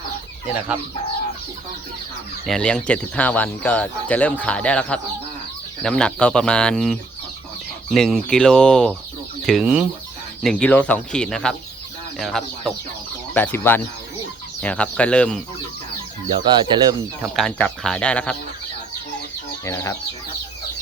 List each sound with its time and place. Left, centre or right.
2.5 s speech: centre
7.9 s speech: centre
16.3 s speech: centre
17.2 s speech: centre
19.6 s speech: centre